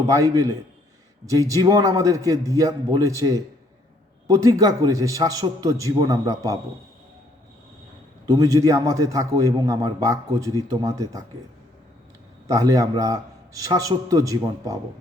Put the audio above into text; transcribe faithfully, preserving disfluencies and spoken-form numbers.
বাইবেলে যেই জীবন আমাদেরকে দিয়া বলেছে, প্রতিজ্ঞা করেছে, শাশ্বত জীবন আমরা পাব। তুমি যদি আমাতে থাকো এবং আমার বাক্য যদি তোমাতে থাকে, তাহলে আমরা শাশ্বত জীবন পাব।